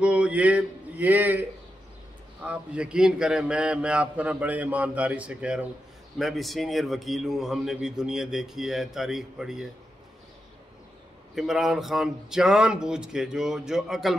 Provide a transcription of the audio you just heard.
को ये आप यकीन करें, मैं आपको ना बड़े ईमानदारी से कह रहा हूँ, मैं भी सीनियर वकील हूँ, हमने भी दुनिया देखी है, तारीख पढ़ी है। इमरान खान जानबूझ के जो अकल।